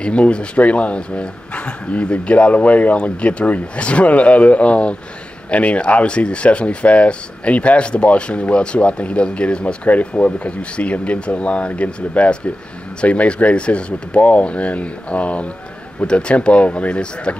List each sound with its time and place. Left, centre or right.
0.0 s speech: left